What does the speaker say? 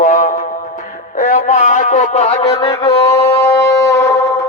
এ মা, কোথা গেলি গো?